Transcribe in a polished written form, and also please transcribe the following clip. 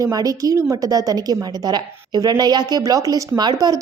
ಮಾಡಿ ಕೀಳು ಮಟ್ಟದ ತನಿಖೆ ಮಾಡಿದ್ದಾರೆ. ಇವರನ್ನ ಯಾಕೆ ಬ್ಲಾಕ್ ಲಿಸ್ಟ್ ಮಾಡಬಾರದು?